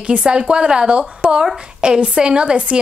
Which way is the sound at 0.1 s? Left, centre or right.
Right.